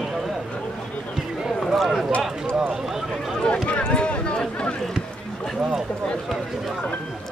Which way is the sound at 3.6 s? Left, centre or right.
Left.